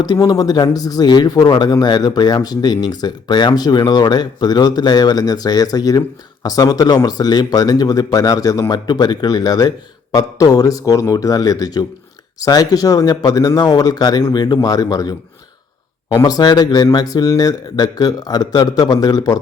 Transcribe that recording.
33 പന്ത് 2 സിക്സ് 7 ഫോറും അടങ്ങുന്നതായിരുന്നു പ്രിയാംശിന്റെ ഇന്നിംഗ്സ്. പ്രിയാംശ് വീണതോടെ പ്രതിരോധത്തിലായ വലഞ്ഞ ശ്രേയസ് അയ്യരും അസമത്തുള്ള ഒമർസല്ലയും 15 പന്തിൽ 16 ചേർന്ന് മറ്റു പരിക്കുകളില്ലാതെ 10 ഓവറിൽ സ്കോർ 104 എത്തിച്ചു. സായ് കിഷോർ എറിഞ്ഞ 11-ാം ഓവറിൽ കാര്യങ്ങൾ വീണ്ടും മാറി മറിഞ്ഞു. ഒമർസായുടെ ഗ്ലെൻ മാക്സ്വെല്ലിനെ ഡക്ക് അടുത്തടുത്ത പന്തുകളിൽ.